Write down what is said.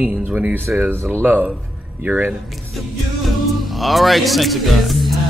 When he says, love your enemies. All right, saints of God.